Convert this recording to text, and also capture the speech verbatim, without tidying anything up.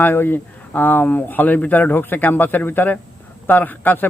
হয় ওই হলের ভিতরে ঢুকছে, ক্যাম্পাসের ভিতরে। তার কাছে।